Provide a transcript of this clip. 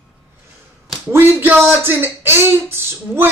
We've got an 8-way.